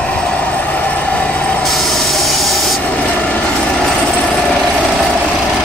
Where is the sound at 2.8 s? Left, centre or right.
Left.